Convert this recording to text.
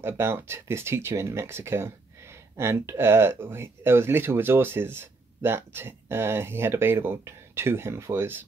About this teacher in Mexico, and there was little resources that he had available to him for his